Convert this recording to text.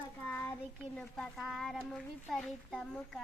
ఉపకారికి నుపకారము విపరీతము.